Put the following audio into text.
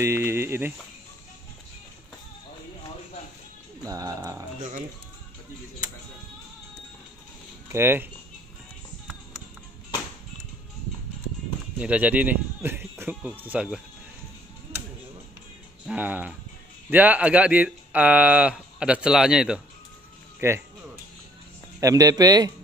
Di ini. Nah. Oke. Ini udah jadi nih. Susah gua. Nah, dia agak di ada celahnya itu. Oke. MDP.